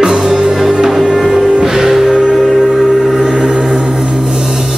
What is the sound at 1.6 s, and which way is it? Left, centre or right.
Music, centre.